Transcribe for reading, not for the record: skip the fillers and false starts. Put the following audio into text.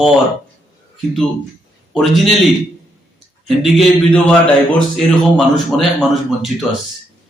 কিন্তু originally handicap, বিধবা, divorce এরকম মানুষ অনেক মানুষ বঞ্চিত আছে।